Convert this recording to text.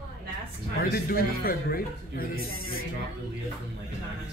Are they doing that for a grade? Dude, it dropped Aaliyah from like a 90.